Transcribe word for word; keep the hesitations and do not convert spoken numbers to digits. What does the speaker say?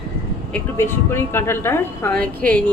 একটু বেশি করেই কাঁঠালটা খেয়ে নিই।